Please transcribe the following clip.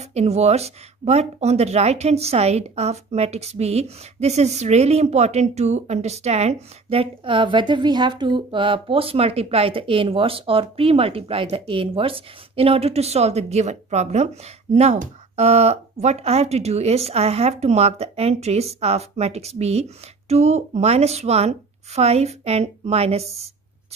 Inverse, but on the right hand side of matrix B. This is really important to understand that whether we have to post multiply the A inverse or pre multiply the A inverse in order to solve the given problem. Now what I have to do is I have to mark the entries of matrix B: 2, -1, 5 and -3.